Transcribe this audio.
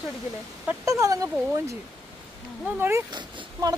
അടിക്കില്ലേ, പെട്ടെന്ന് അതങ്ങ് പോവുകയും ചെയ്യും. ഒന്നുകൂടി.